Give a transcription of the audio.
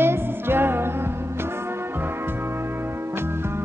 Mrs. Jones.